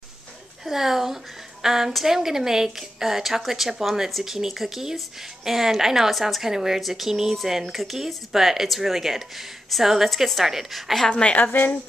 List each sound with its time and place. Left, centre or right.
0.7 s a woman's voice: centre
11.1 s a woman's voice: centre
11.3 s speech: left